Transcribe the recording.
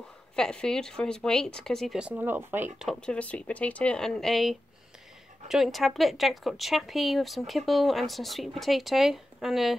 vet food for his weight, because he puts on a lot of weight, topped with a sweet potato and a joint tablet. Jack's got chappie with some kibble and some sweet potato and a